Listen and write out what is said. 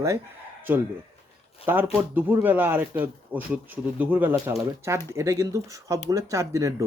চলবে। তারপর দুপুরবেলা আরেকটা ওষুধ শুধু দুপুরবেলা চালাবে। এটা কিন্তু সবগুলো 4 দিনের ডোজ।